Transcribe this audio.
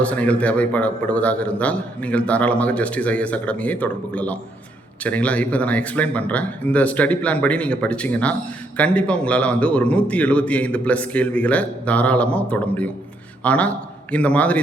ஆலோசனைகள் தேவைப்படுவதாக இருந்தால் நீங்கள் தாராளமாக ஜஸ்டிஸ் ஐஏஎஸ் அகாடமியை தொடர்பு கொள்ளலாம். சரிங்களா? இப்போ இதை நான் எக்ஸ்பிளைன் பண்ணுறேன். இந்த ஸ்டடி பிளான் படி நீங்கள் படிச்சீங்கன்னா கண்டிப்பாக உங்களால் வந்து ஒரு 175+ கேள்விகளை தாராளமாக தொட முடியும். ஆனால் இந்த மாதிரி